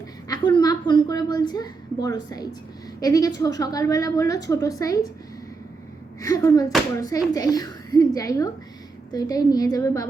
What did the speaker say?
এখন মা ফোন করে বলছে বড় সাইজ, এদিকে সকালবেলা বললো ছোটো সাইজ, এখন বলছে বড় সাইজ। যাই হোক, তো এটাই নিয়ে যাবে বাবা।